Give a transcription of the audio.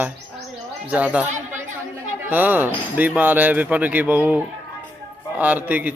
है ज्यादा। हाँ बीमार है, विपन की बहू, आरती की।